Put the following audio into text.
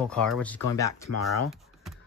Car, which is going back tomorrow.